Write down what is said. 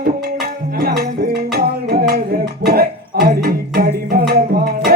உணர்ந்து வாழ்வதெப்போ? அடி கடிமலர்.